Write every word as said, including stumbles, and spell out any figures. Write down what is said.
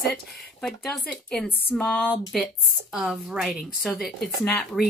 It, but does it in small bits of writing so that it's not re.